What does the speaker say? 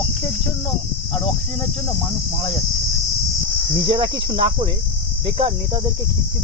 রক্তের জন্য আর অক্সিজেনের জন্য মানুষ মারা যাচ্ছে। নিজেরা কিছু না করে বেকার নেতাদেরকে খিস্তি।